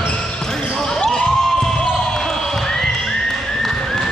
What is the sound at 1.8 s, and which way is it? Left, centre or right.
Basketball bounce, left.